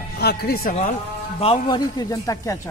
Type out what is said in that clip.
आखिरी सवाल, बाबूबरही की जनता क्या चाहती?